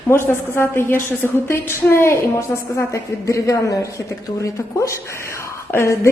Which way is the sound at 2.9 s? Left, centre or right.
Left.